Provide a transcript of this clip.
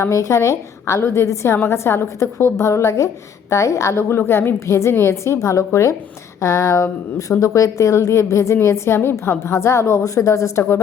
আমি এখানে আলু দিয়ে দিচ্ছি। আমার কাছে আলু খেতে খুব ভালো লাগে, তাই আলুগুলোকে আমি ভেজে নিয়েছি ভালো করে, সুন্দর করে তেল দিয়ে ভেজে নিয়েছি আমি। ভাজা আলু অবশ্যই দেওয়ার চেষ্টা করবেন।